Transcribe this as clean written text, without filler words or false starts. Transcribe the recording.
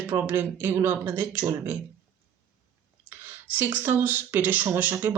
Problem, এগুলো আপনাদের চলবে। সিক্সথ হাউস পেটের সমস্যাকে।